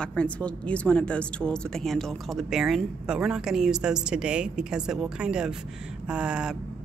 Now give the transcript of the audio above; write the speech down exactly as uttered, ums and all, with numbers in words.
Prints, we'll use one of those tools with a handle called a baren, but we're not gonna use those today because it will kind of uh,